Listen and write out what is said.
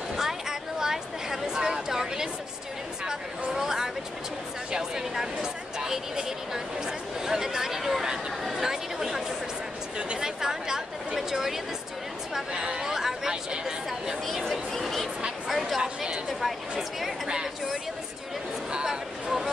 I analyzed the hemispheric dominance of students who have an overall average between 70 to 79%, 80 to 89%, and 90 to 100%. And I found out that the majority of the students who have an overall average in the 70s and 80s are dominant in the right hemisphere, and the majority of the students who have an overall